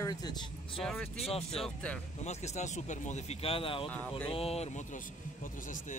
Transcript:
Heritage Softail. Softail. Nomás que está súper modificada, otro color, otros.